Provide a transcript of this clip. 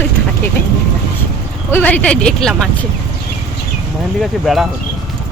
থাকে মেহেন্দি গাছ। ওই বাড়িটাই দেখলাম আছে। মেহেন্দি গাছে বেড়া হতো।